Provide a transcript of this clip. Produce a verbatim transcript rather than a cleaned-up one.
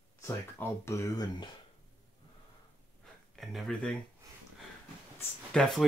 It's like all blue and and everything. It's definitely